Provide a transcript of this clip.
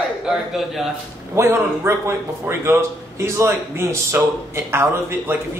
All right, go, Josh. Wait, hold on, real quick before he goes. He's like being so out of it. Like if he